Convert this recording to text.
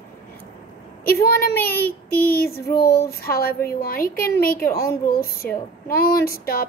If you want to make these rules however you want, you can make your own rules too. No one stops.